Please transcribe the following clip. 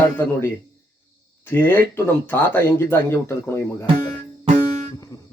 ಆಡ್ತಾರೆ ನೋಡಿ, ತೇಟು ನಮ್ಮ ತಾತ ಹೆಂಗಿದ್ದ ಹಂಗೆ ಹುಟ್ಟದ ಕಣೋ ಈ ಮಗ ಅಂತಾರೆ.